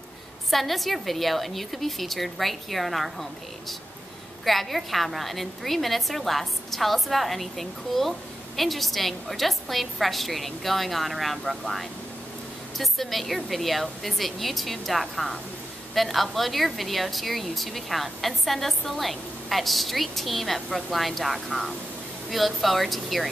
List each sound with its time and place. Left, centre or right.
0.5 s a woman's voice: centre